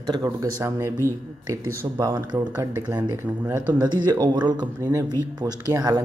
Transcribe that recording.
करोड़ के सामने भी 3352 करोड़ का डिक्लाइन देखने को मिला है। तो नतीजे ओवरऑल कंपनी ने वीक पोस्ट किए। हालांकि।